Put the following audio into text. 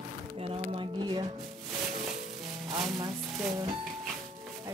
Got all my gear, all my stuff.